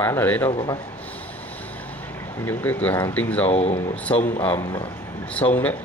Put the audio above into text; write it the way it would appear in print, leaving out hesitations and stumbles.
Bán ở đấy đâu các bác. Những cái cửa hàng tinh dầu sông ở sông đấy.